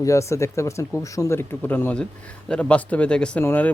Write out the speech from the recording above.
আছে, দেখতে পাচ্ছেন খুব সুন্দর একটু কোরআন মসজিদ। যারা বাস্তবে দেখেছেন ওনারা।